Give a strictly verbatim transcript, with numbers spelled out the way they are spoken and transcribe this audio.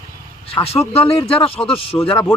শাসক দলের যারা সদস্য, যারা ভোট।